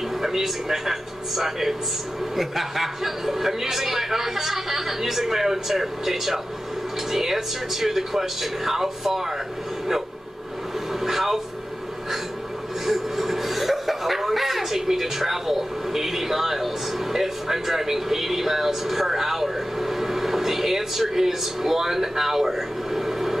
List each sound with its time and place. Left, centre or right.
0.2 s a man's voice: centre
11.1 s a sound: centre
12.8 s speech: centre